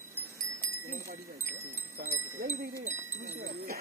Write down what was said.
या इथे, इथे या. तुम्ही इथे या.